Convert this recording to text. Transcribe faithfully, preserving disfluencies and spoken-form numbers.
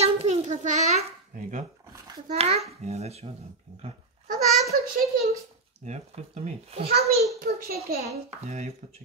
Dumpling, Papa. There you go. Papa. Yeah, that's your dumpling. Go. Papa, I put chicken. Yeah, put the meat. Help me put chicken. Yeah, you put chicken.